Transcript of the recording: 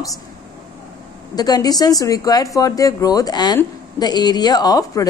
The conditions required for their growth and the area of production.